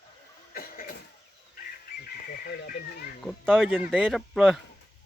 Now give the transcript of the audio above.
Ko taw ces ntev tshaj plaws.